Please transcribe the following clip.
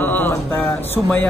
Kumanta, sumaya.